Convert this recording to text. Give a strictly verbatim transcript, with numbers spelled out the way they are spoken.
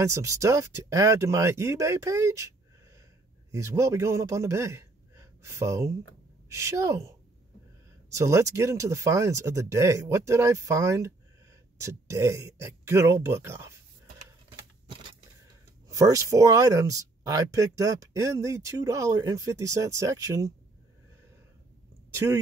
Some stuff to add to my eBay page. These will be going up on the bay. Faux show. So let's get into the finds of the day. What did I find today at good old Book Off? First four items I picked up in the two dollars and fifty cent section. Two